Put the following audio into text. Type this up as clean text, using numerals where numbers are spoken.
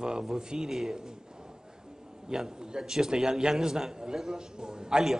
В ефірі. Я чесно, я не знаю. Олег Ляшко. Олег.